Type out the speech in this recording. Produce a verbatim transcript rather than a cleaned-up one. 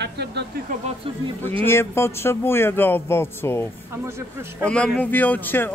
A to do tych owoców nie potrzeba. Nie potrzebuję do owoców. A może proszkowe? Ona mówi o cie,